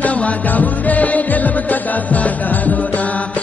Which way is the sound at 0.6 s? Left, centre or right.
Left.